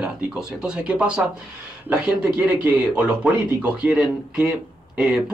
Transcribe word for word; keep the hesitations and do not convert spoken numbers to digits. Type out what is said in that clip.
Entonces, ¿qué pasa? La gente quiere que, o los políticos quieren que eh,